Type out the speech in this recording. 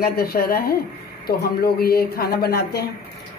दशहरा है तो हम लोग ये खाना बनाते हैं।